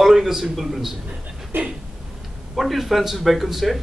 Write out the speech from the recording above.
Following a simple principle. What did Francis Bacon say?